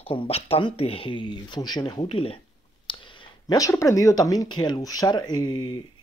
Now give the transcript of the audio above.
Con bastantes funciones útiles. Me ha sorprendido también que al usar